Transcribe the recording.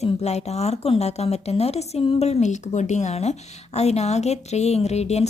സിമ്പിളായിട്ട് ആർക്കും ഉണ്ടാക്കാൻ പറ്റുന്ന ഒരു simple milk pudding ആണ്. അതിനാകെ 3 ഇൻഗ്രീഡിയൻസ്.